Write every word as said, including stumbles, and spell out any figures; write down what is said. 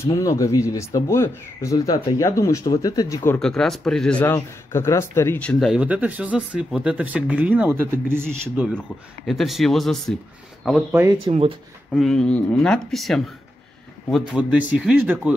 Мы много видели с тобой результата. Я думаю, что вот этот декор как раз прорезал, как раз вторичен, да. И вот это все засып, вот это все глина, вот это грязище доверху, это все его засып. А вот по этим вот м- надписям, вот, вот до сих, видишь,